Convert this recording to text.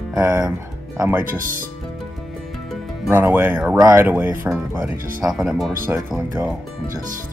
I might just run away or ride away from everybody, just hop on that motorcycle and go and just